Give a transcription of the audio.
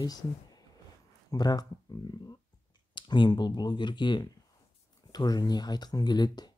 Бірақ мен бұл блогерге тоже не айтқым келеді.